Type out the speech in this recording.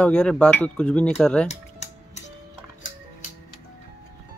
हो गया रे, बात तो कुछ भी नहीं कर रहे।